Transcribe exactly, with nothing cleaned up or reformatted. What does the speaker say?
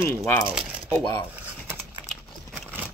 Wow. Oh, wow.